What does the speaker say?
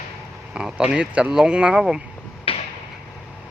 ตอนนี้จะลงนะครับผม